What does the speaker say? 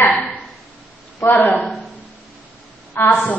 Пара асӑм.